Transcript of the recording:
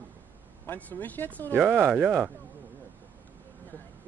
Meinst du mich jetzt, oder? Ja.